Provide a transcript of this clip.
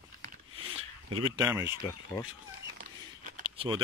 It's a bit damaged, that part. So.